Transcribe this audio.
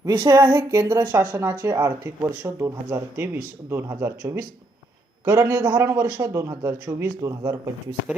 विषय आहे केंद्र शासनाचे आर्थिक वर्ष 2023-2024, करनिर्धारण वर्ष 2024-2025.